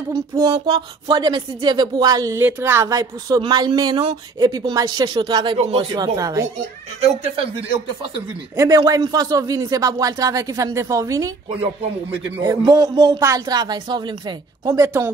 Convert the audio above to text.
Pou m pran w ankò, fò demen si Dye ve pou w ale travay pou so m al mennen w, epi pou m al chèche w travay pou m wè si w ap travay. E ou k te fè m vini, e ou k te fòse m vini. Enben wè m fòse w vini, se pa pou w al travay ki fè m te fè w vini? Kounye a w pran m ou mete m nan. Bon, ou pa al travay, sa w vle m fè? Konbe tan w.